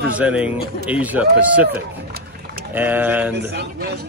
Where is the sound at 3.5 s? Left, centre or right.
Right.